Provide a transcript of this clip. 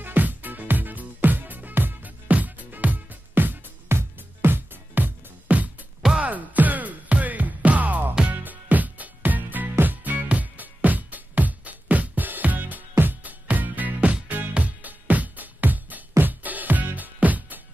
1, 2, 3, 4.